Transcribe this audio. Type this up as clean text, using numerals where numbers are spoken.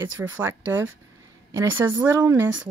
It's reflective. And it says Little Miss